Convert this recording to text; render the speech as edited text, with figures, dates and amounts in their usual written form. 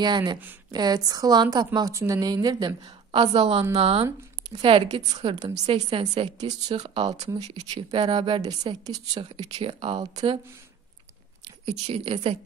Yəni, çıxılanı tapmaq üçün də nə edirdim? Azalandan fərqi çıxırdım. 88 çıx 62 bərabərdir. 8 çıx 2, 6, 3, 8.